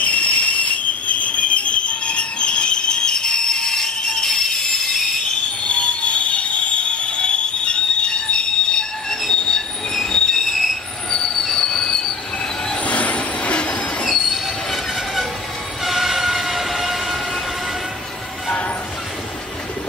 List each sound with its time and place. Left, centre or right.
0.0 s train: left; by 5.0 s centre
5.6 s train: left
9.3 s train wheels squealing: left
10.5 s train wheels squealing: centre
11.1 s train: centre
12.8 s train: left
14.0 s train wheels squealing: centre
15.8 s train: centre